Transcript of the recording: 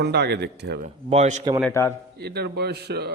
আগে দেখতে হবে। বয়স কেমন এটার? এটার বয়স